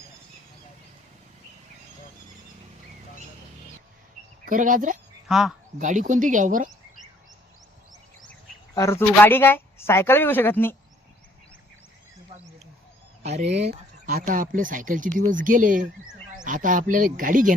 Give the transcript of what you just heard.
कर गाजरा. हा. गाडी कोणती घ्यावं बरं? अरे तू गाडी काय, सायकल बी घेऊ शकत नाही. अरे, आता आपले सायकलचे दिवस गेले, आता आपल्याला गाडी घेणं.